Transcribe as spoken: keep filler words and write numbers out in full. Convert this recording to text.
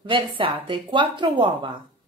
Versate quattro uova.